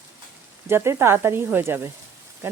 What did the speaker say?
যাতে তাড়াতাড়ি হয়ে যাবে।